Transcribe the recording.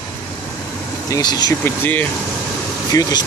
Tem esse tipo de filtros.